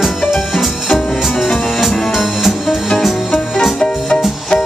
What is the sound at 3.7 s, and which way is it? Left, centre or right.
Music, centre.